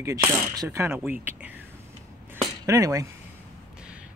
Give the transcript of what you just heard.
Good shocks. They're kind of weak. But anyway,